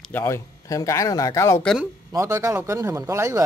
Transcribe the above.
Rồi thêm cái nữa là cá lau kính. Nói tới cá lau kính thì mình có lấy về.